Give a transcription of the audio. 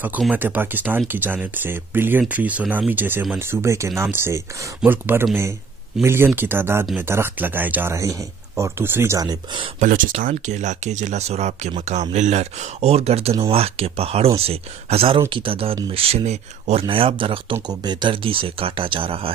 हुकूमत पाकिस्तान की जानिब से billion tree tsunami जैसे मंसूबे के नाम से मुल्क भर में मिलियन की तादाद में दरख्त लगाए जा रहे हैं और दूसरी जानिब बलूचिस्तान के इलाके जिला सोराब के मकाम लिल्लर और गर्दनवाह के पहाड़ों से हज़ारों की तादाद में शिने और नायाब दरख्तों को बेदर्दी से काटा जा रहा है।